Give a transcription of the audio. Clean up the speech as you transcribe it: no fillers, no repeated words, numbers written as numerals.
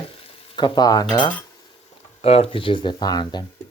Kapağını örteceğiz efendim.